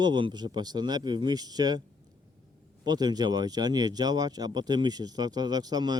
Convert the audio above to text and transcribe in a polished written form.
Głową, proszę Państwa, najpierw myślcie, potem działajcie, a nie działać, a potem myśleć. Tak samo.